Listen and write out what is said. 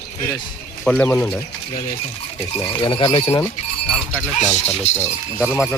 సురేష్. పళ్ళు ఏమన్నా ఉండే? వేసిన. వెనకాడలు వచ్చినాను? నాలుగు కట్టలు. నాలుగు కార్లు వచ్చినా. ధరలు మాట్లాడు.